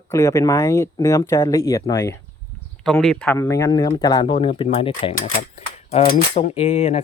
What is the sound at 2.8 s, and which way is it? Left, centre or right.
Speech, centre.